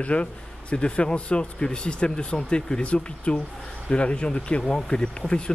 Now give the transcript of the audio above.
C'est de faire en sorte que le système de santé, que les hôpitaux de la région de Kairouan, que les professionnels